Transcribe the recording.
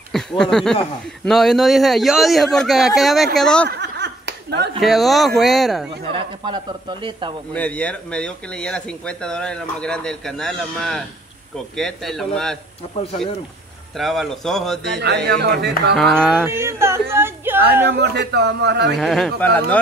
O a la migaja. No, yo no dije, yo dije porque aquella vez quedó. Quedó fuera. ¿O será que es para la tortolita, vos? Me dio que le diera $50 la más grande del canal, la más coqueta y la más... Ah, para el salero. Traba los ojos, dice. Ay, mi amorcito. Ah. Ay, mi amorcito, vamos a agarrar 25 Para la